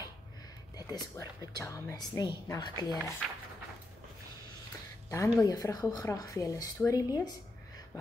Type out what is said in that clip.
Dit is oor pyjamas, nê, nagklere. Dan wil juffrou gou graag vir julle 'n storie lees.